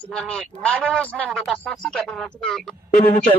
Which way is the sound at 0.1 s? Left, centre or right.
Centre.